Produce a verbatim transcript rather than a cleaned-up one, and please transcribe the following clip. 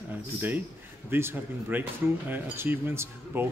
Today. These have been breakthrough uh, achievements, both.